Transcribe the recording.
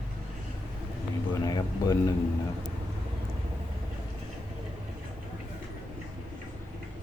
นี่เบอร์ไหนครับ เบอร์1นะครับ